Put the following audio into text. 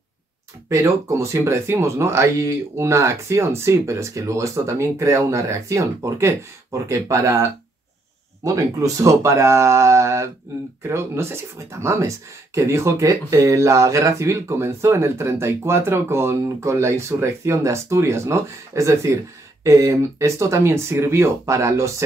Pero, como siempre decimos, ¿no? Hay una acción, sí, pero es que luego esto también crea una reacción. ¿Por qué? Porque para... Bueno, incluso para... Creo, no sé si fue Tamames, que dijo que la guerra civil comenzó en el 34 con la insurrección de Asturias, ¿no? Es decir, esto también sirvió para los